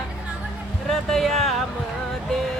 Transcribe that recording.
हृदयामध्ये.